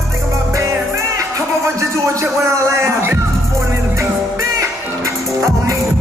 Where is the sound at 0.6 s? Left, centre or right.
Right.